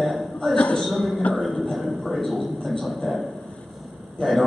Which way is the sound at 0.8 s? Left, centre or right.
Centre.